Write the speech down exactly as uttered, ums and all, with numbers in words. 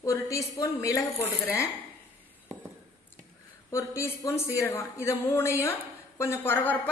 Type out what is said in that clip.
ஒரு டீஸ்பூன் மிளகு போட்டுக்கிறேன். ஒரு டீஸ்பூன் சீரகம். இதை மூணையும் கொஞ்சம் கொரகொரப்பாக.